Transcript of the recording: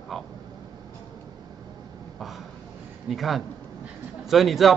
好，啊，你看，所以你知道。